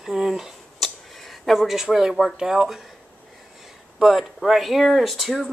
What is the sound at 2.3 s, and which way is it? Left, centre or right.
Speech, centre.